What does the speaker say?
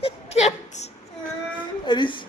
Catch. And he's